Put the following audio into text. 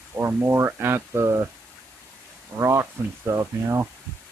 Or more at the rocks and stuff, you know.